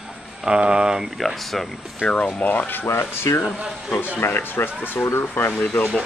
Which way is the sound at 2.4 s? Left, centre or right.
Left.